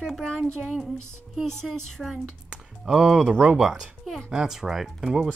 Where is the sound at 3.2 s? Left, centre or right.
Right.